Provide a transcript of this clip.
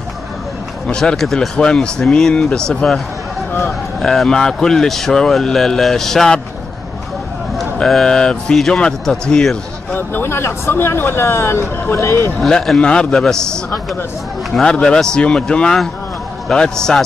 مشاركة الإخوان المسلمين بصفة مع كل الشعب في جمعة التطهير. طب ناويين على الاعتصام يعني ولا إيه؟ لا، النهارده بس. النهارده بس. النهارده بس يوم الجمعة لغاية الساعة.